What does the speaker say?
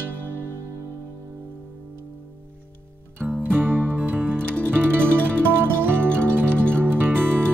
(no speech)